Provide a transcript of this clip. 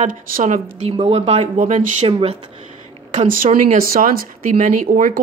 Son of the Moabite woman Shimrith. Concerning his sons, the many oracles.